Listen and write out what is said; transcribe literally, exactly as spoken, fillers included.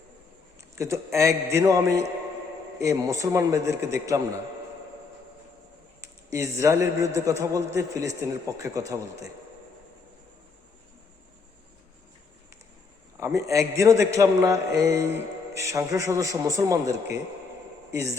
কিন্তু একদিনও আমি এই মুসলমান মেয়েদেরকে দেখলাম না ইসরায়েলের বিরুদ্ধে কথা বলতে, ফিলিস্তিনের পক্ষে কথা বলতে। আমি একদিনও দেখলাম না এই সংসদ সদস্য মুসলমানদেরকে।